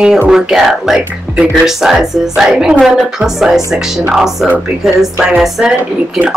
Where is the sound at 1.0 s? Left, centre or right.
Centre.